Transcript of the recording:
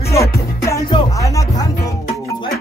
Chete haana ganzo. Inzwai.